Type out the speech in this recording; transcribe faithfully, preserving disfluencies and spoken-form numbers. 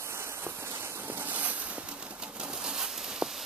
(no speech)